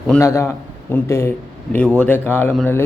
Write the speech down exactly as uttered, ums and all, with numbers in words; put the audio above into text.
ఉన్నదా? ఉంటే నీ ఉదయకాలమున.